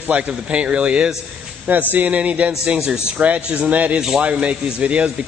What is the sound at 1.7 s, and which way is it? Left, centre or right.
A man's voice, right.